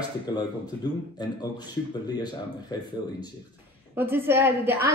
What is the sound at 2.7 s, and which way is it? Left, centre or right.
Speech, centre.